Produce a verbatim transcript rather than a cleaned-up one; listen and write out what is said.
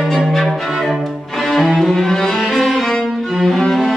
(no speech)